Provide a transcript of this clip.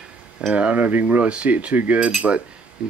And I don't know if you can really see it too good, but you